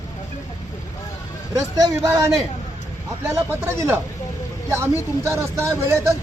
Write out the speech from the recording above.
रस्ते विभागाने आपल्याला पत्र दिलं की आम्ही तुमचा रस्ता वेळेतच.